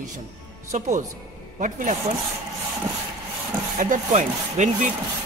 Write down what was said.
Suppose what will happen at that point when we